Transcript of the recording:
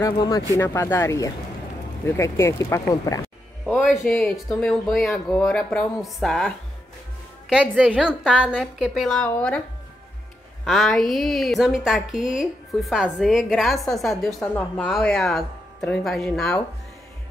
Agora vamos aqui na padaria, ver o que é que tem aqui para comprar. Oi, gente, tomei um banho agora para almoçar. Quer dizer, jantar, né? Porque pela hora. Aí, o exame tá aqui, fui fazer, graças a Deus tá normal, é a transvaginal.